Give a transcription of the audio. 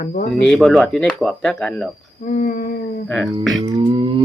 หนีบ่รอดอยู่ในกรอบจักอันดอก อืม